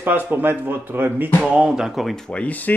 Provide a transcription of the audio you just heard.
Espace pour mettre votre micro-ondes encore une fois ici.